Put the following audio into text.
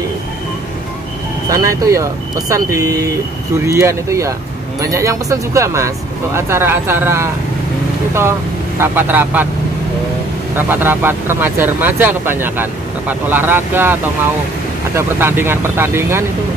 Sana itu ya pesan di durian itu ya banyak yang pesan juga, Mas, untuk acara-acara itu rapat-rapat remaja-remaja kebanyakan, rapat olahraga atau mau ada pertandingan-pertandingan itu.